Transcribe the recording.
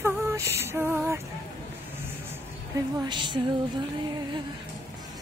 For sure, they washed over you.